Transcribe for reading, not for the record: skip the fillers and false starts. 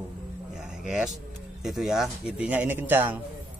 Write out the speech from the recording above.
Ya guys, itu ya, intinya ini kencang.